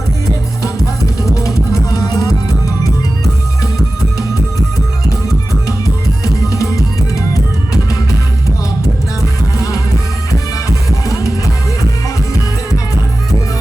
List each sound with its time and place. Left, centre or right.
1.2 s music: left
6.5 s music: left
11.1 s music: left